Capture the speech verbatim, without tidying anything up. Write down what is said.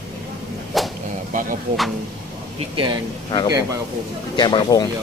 เอ่อปลากระพงพริกแกง ปลากระพง พริกแกงปลากระพง แกงปลากระพง